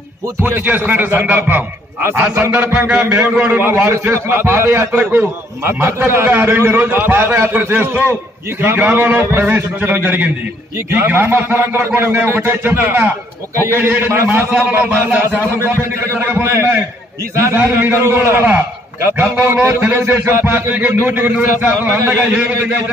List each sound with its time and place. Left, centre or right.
0.4 s a man's voice: right
5.7 s a man's voice: right
16.4 s a man's voice: right
17.6 s a man's voice: right